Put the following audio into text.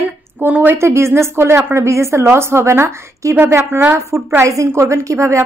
কোন ওয়েতে বিজনেস করলে আপনার বিজনেসে লস হবে না, কিভাবে আপনারা ফুড প্রাইসিং করবেন, কিভাবে।